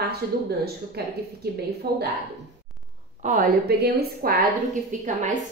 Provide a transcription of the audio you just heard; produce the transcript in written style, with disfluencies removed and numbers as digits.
Parte do gancho, que eu quero que fique bem folgado. Olha, eu peguei um esquadro que fica mais